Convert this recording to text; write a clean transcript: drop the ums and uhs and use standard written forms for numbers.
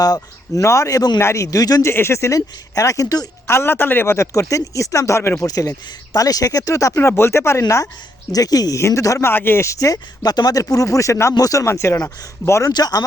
নর এবং নারী দুইজন যে এসেছিলেন, এরা কিন্তু আল্লাহ তাআলার ইবাদত করতেন, ইসলাম ধর্মের উপর ছিলেন। তাহলে সেক্ষেত্রেও তো আপনারা বলতে পারেন না যে কি হিন্দু ধর্ম আগে এসছে বা তোমাদের পূর্বপুরুষের নাম মুসলমান ছিল না, বরঞ্চ আমার।